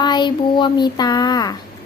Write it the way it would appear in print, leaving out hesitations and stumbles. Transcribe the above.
ใบบัวมีตา